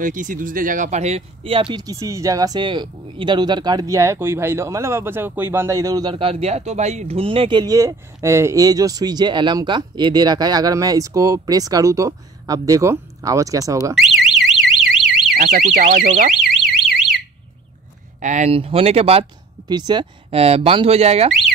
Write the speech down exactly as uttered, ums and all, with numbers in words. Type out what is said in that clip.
किसी दूसरे जगह पर है या फिर किसी जगह से इधर उधर कर दिया है कोई भाई लोग, मतलब अब कोई बंदा इधर उधर कर दिया है, तो भाई ढूंढने के लिए ये जो स्विच है अलार्म का ये दे रखा है। अगर मैं इसको प्रेस करूँ तो अब देखो आवाज़ कैसा होगा, ऐसा कुछ आवाज़ होगा। एंड होने के बाद फिर से बंद हो जाएगा।